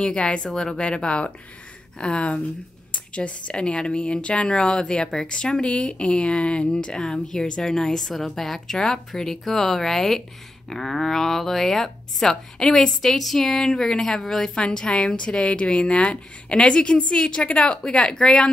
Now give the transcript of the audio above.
You guys a little bit about just anatomy in general of the upper extremity, and here's our nice little backdrop. Pretty cool, right? All the way up. So anyway, stay tuned. We're gonna have a really fun time today doing that. And as you can see, check it out. We got gray on